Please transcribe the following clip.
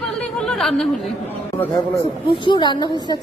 হলো, রান্না হলে। প্রচুর রান্না হয়েছে।